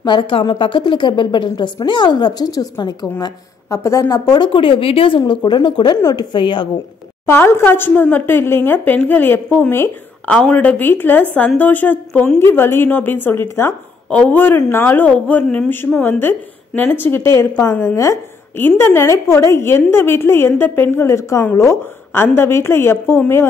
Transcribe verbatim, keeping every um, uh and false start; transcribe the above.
மறக்காமல் பக்கத்தில் இருக்கிற bell button press பண்ணி ஆளுங்க ஆப்ஷன் சூஸ் பண்ணிக்கோங்க. அப்போ தான் நான் போடக்கூடிய வீடியோஸ் உங்களுக்கு உடனுக்குடன் நோட்டிஃபை ஆகும். பால் காய்ச்சும்போது மட்டும் இல்லைங்க, பெண்கள் எப்போவுமே அவங்களோட வீட்டில் சந்தோஷம் பொங்கி வழியணும் அப்படின்னு சொல்லிட்டு தான் ஒவ்வொரு நாளும் ஒவ்வொரு நிமிஷமும் வந்து நினச்சிக்கிட்டே இருப்பாங்கங்க. இந்த நினைப்போட எந்த வீட்டில் எந்த பெண்கள் இருக்காங்களோ அந்த வீட்டில் எப்பவுமே.